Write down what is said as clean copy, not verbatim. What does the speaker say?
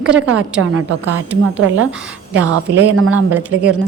കാറ്റാണ് കേട്ടോ. കാറ്റ് മാത്രമല്ല, രാവിലെ നമ്മൾ അമ്പലത്തിൽ കയറുന്ന